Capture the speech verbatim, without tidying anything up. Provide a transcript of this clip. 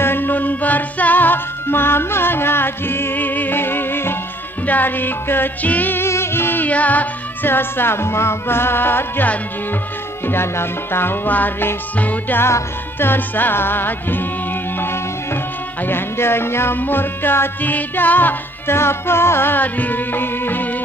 Tenun bersama mengaji. Dari kecil ia sesama berjanji, di dalam tawarikh sudah tersaji. Ayahandanya murka tidak terperi.